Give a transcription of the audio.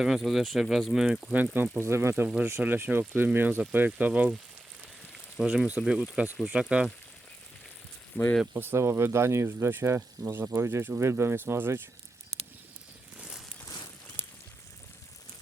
Pozdrawiam serdecznie wraz z moją kuchenką. Pozdrawiam towarzysza leśnego, który mi ją zaprojektował. Smażymy sobie udka z kurczaka. Moje podstawowe danie już w lesie, można powiedzieć, uwielbiam je smażyć.